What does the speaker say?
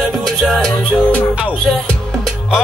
Ao.